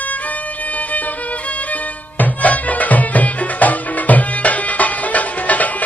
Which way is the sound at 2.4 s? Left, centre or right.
Left.